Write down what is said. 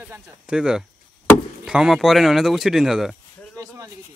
त्यही त, ठाउँमा परेन भने त उछिटिन्छ त।